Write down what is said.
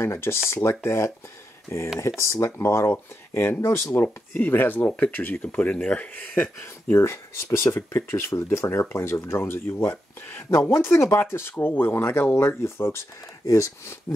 I just select that and hit select model, and notice it even has little pictures you can put in there, your specific pictures for the different airplanes or drones that you want. Now, one thing about this scroll wheel, and I got to alert you folks, is